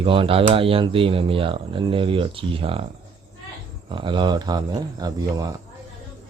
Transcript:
ဒီကောင်ဓားပြားအရမ်းသေးနေမရတော့နည်းနည်းလေးတော့ကြီးထားအဲ့လောက်တော့ထားမယ်။အဲ့ပြီးတော့မှ။